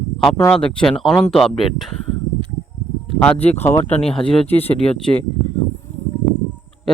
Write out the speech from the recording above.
আপনারা দেখছেন অনন্ত আপডেট। আজ যে খবরটা নিয়ে হাজির হয়েছি সেটি হচ্ছে।